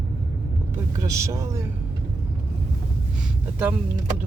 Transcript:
Прикрашали. А там не буду.